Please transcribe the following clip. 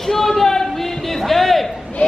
Shouldn't win this game.